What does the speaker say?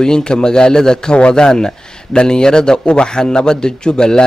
Yinka magaalada ka wadaan dhalinyarada Ubaxa Nabadda Jubbaland.